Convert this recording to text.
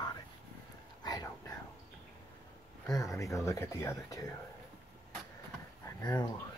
On it. I don't know. Well, let me go look at the other two. I know.